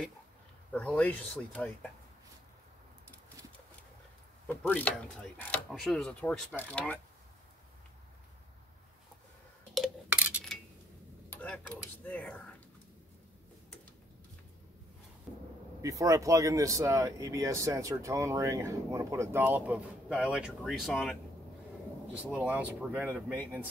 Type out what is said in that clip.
Or hellaciously tight, but pretty damn tight. I'm sure there's a torque spec on it. That goes there. Before I plug in this ABS sensor tone ring, I want to put a dollop of dielectric grease on it. Just a little ounce of preventative maintenance.